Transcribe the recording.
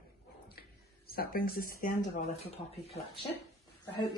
So that brings us to the end of our little poppy collection. I hope